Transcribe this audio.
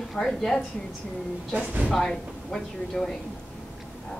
Hard, yeah, to justify what you're doing.